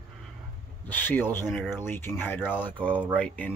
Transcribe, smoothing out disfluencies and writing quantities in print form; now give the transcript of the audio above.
The seals in it are leaking hydraulic oil right